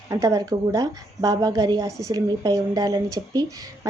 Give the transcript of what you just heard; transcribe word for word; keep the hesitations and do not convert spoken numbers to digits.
అంతవరకు కూడా బాబా గారి ఆశీస్సులు మీపై ఉండాలని చెప్పి.